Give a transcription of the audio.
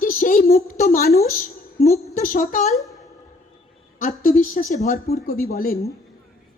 কি সেই মুক্ত মানুষ, মুক্ত সকাল? আত্মবিশ্বাসে ভরপুর কবি বলেন।